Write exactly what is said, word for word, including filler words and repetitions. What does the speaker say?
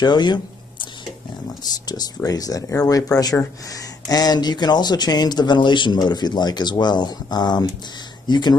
Show you. And let's just raise that airway pressure. And you can also change the ventilation mode if you'd like as well. Um, you can